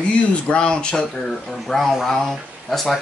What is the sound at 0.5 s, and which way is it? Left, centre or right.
Speech, centre.